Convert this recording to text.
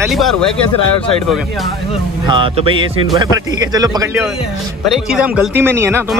पहली बार हुआ है कि ऐसे राइट साइड पे हो गया। हाँ तो भाई ये सीन हुआ है, पर ठीक है चलो पकड़ लिया। पर एक चीज़ हम गलती में नहीं है ना, तो।